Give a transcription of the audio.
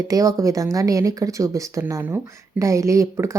అయితే ఒక విధంగా నేను ఇక్కడ చూపిస్తున్నాను. డైలీ ఎప్పుడు.